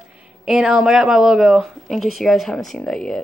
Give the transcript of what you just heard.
And I got my logo in case you guys haven't seen that yet.